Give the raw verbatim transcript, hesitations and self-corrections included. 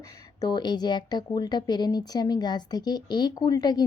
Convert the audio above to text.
তো এই যে একটা কুলটা পেরে নিচ্ছি আমি গাছ থেকে। এই কুলটা কিন্তু।